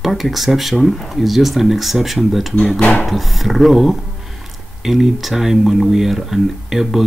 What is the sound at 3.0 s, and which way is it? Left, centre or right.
Speech, centre.